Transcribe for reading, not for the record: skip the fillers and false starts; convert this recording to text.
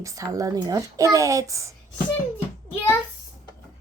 Sallanıyor. Evet. Şimdi göz.